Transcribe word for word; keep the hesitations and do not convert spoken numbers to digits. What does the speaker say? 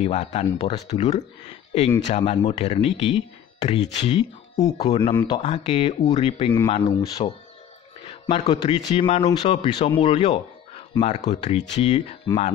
Wiwatan para sedulur, ing jaman modern iki driji uga nemtokake uriping manungsa. Marga driji manungsa bisa mulya, marga driji.